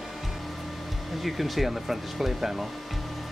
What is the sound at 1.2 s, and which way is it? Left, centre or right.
Speech, centre.